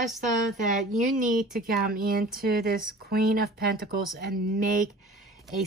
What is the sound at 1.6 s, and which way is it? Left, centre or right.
Speech, right.